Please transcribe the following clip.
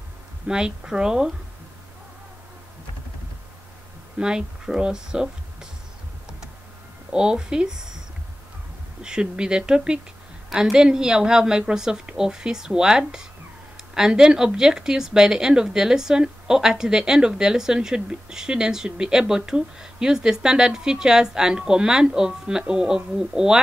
Microsoft Office should be the topic, and then here we have Microsoft Office Word. And then objectives: by the end of the lesson or at the end of the lesson, students should be able to use the standard features and command of Word.